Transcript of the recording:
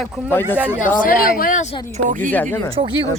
Kumda güzel ya. Faydası daha Sarıyor, bayağı sarıyor. Çok iyi gidiyor. Güzel değil mi? Çok iyi.